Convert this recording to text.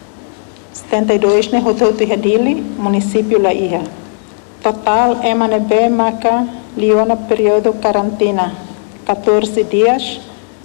72 ne'e hotu-hotu iha Dili, munisípiu la iha. Totál ema ne'ebé maka liu ona períodu karantina 14 dias,